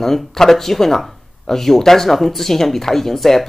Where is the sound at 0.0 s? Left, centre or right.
Centre.